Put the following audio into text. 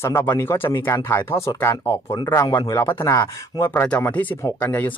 สำหรับวันนี้ก็จะมีการถ่ายทอดสดการออกผลรางวัลหวยลาวพัฒนางวดประจำวันที่ 16 กันยายน